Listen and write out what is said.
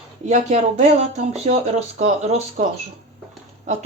Як я робила, там все розкажу. А